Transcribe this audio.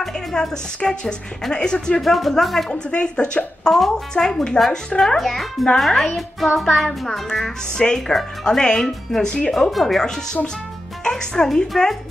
Inderdaad de sketches. En dan is het natuurlijk wel belangrijk om te weten dat je altijd moet luisteren naar je papa en mama. Zeker. Alleen, dan zie je ook wel weer, als je soms extra lief bent,